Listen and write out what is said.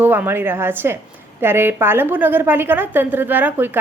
જોવા મળી રહ્યા છે. ત્યારે પાલનપુર નગરપાલિકાના તંત્ર દ્વારા કોઈ